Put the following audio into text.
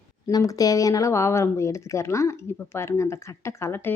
நமக்கு தேவையான அளவு ஆவாரம்பூ எடுத்துக்கரலாம். இப்போ பாருங்கள், அந்த கட்டை கலட்டவே.